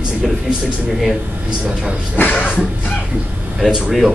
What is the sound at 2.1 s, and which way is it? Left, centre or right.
Speech, left.